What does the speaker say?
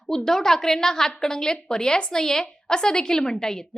उद्धव ठाकरेंना हातकणंगलेत पर्यायच नाहीये असं देखील म्हणता येत नाही.